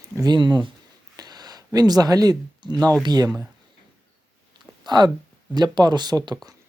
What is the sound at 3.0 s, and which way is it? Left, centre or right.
Speech, right.